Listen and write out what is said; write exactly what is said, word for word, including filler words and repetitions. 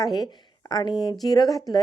आहे आणि जिरं घातलं.